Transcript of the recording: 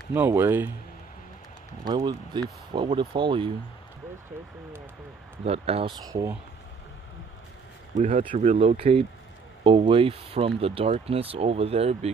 No way. Why would it follow you? It was chasing me, I think. That asshole. We had to relocate away from the darkness over there.